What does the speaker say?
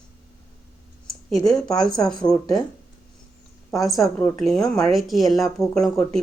இது பால்சா ஃப்ரூட்டு. பால்சா ஃப்ரூட்லேயும் மழைக்கு எல்லா பூக்களும் கொட்டி.